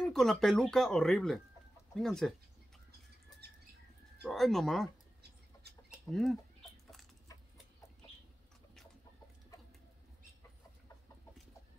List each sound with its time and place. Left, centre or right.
0.1 s speech: centre
3.4 s bird flight: right
4.2 s speech: centre
5.7 s chicken: centre